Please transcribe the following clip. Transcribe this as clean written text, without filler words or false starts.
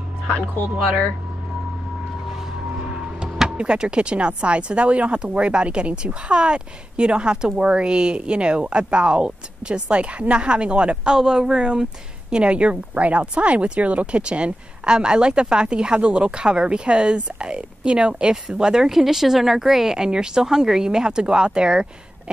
Hot and cold water. You've got your kitchen outside, so that way you don't have to worry about it getting too hot. You don't have to worry, you know, about just like not having a lot of elbow room. You know, you're right outside with your little kitchen. I like the fact that you have the little cover because, you know, if weather conditions are not great and you're still hungry, you may have to go out there.